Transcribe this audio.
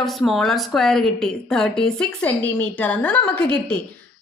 Of smaller square കിട്ടി, 36 centimetre എന്ന് നമുക്ക് കിട്ടി.